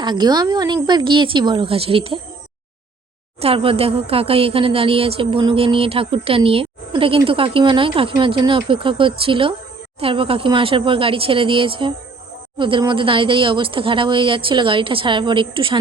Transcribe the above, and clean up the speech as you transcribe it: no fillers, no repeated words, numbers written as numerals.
আগেও আমি অনেকবার গিয়েছি বড় কাছারিতে। তারপর দেখো কাকাই এখানে দাঁড়িয়ে আছে বনুকে নিয়ে, ঠাকুরটা নিয়ে। ওটা কিন্তু কাকিমা নয়, কাকিমার জন্য অপেক্ষা করছিল। তারপর কাকিমা আসার পর গাড়ি ছেড়ে দিয়েছে। ওদের মধ্যে দাঁড়িয়ে দাঁড়িয়ে অবস্থা খারাপ হয়ে যাচ্ছিলো। গাড়িটা ছাড়ার পর একটু শান্তি।